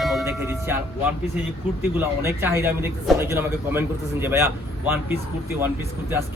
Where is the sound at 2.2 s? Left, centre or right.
Centre.